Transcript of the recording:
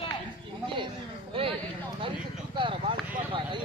ஏய், சர்வீஸ் தூக்காதடா, பால் நிப்பாட்றா.